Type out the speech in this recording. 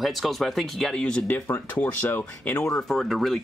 Head sculpts, but I think you got to use a different torso in order for it to really